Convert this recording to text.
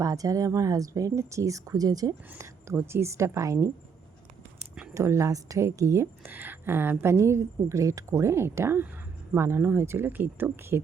বাজারে আমার husband cheese খুঁজেছে, তো চিজটা পায়নি। তো লাস্টে গিয়ে পনির গ্রেট করে এটা বানানো হয়েছিল, কিন্তু খেতে।